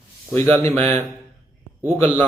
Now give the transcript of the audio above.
کوئی گل نہیں، میں اوہ گلاں۔